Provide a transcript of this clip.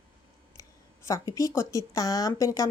ฝากพี่ๆกดติดตามเป็นกำ